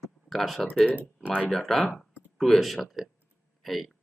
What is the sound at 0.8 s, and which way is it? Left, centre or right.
Speech, right.